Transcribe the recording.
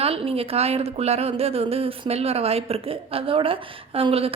நீங்கள் காயறதுக்குள்ளார வந்து அது வந்து ஸ்மெல் வர வாய்ப்பு இருக்குது. அதோட உங்களுக்கு.